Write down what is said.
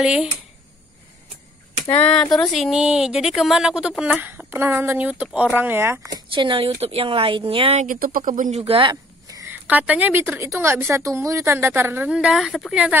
Nah, terus ini, jadi kemarin aku tuh pernah nonton YouTube orang ya, channel YouTube yang lainnya gitu, pekebun juga. Katanya beetroot itu nggak bisa tumbuh di dataran rendah, tapi